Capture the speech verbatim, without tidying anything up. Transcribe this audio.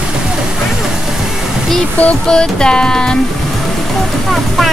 Hippopotame.